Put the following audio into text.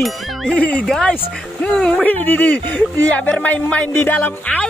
Guys, dia bermain-main di dalam air.